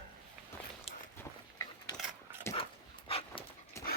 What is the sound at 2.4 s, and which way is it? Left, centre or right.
Dog, centre.